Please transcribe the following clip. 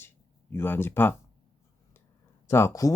유한집합. 자, 9.